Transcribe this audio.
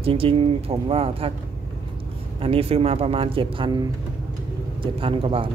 จริงๆผมว่าถ้า อันนี้ซื้อมาประมาณ 7,000 กว่าบาท